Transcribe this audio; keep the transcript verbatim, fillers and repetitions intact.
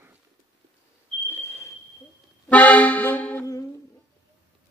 No.